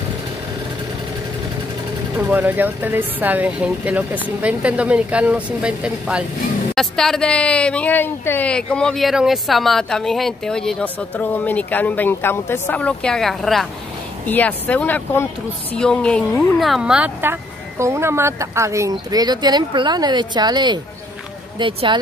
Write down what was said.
Bueno, ya ustedes saben, gente, lo que se inventa en dominicano no se inventa en palta. Buenas tardes, mi gente. ¿Cómo vieron esa mata, mi gente? Oye, nosotros dominicanos inventamos. Ustedes saben lo que agarrar y hacer una construcción en una mata, con una mata adentro. Y ellos tienen planes de echarle.